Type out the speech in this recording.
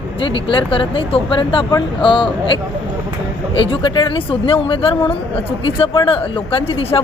जे डिक्लेअर करत नाही तोपर्यंत आपण एक एज्युकेटेड आणि सुज्ञ उमेदवार म्हणून चुकीचं पण लोकांची दिशा.